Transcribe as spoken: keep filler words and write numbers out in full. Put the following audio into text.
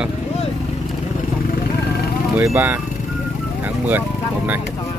mười ba tháng mười hôm nay.